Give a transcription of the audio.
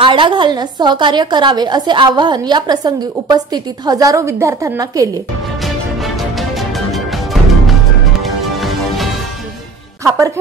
आळा घालण्यास सहकार्य करावे असे आवाहन या प्रसंगी उपस्थित हजारो विद्यार्थ्यांना केले.